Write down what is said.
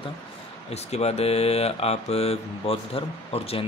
था। इसके बाद आप बौद्ध धर्म और जैन।